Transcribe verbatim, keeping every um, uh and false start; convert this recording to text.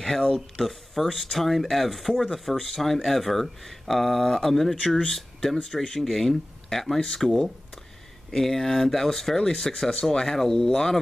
Held the first time ever, for the first time ever, uh, a miniatures demonstration game at my school, and that was fairly successful. I had a lot of